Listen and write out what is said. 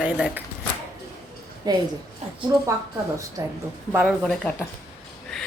এই দেখ, এই যে পুরো পাক্কা 10টা, একদম 12-র ঘরে কাটা।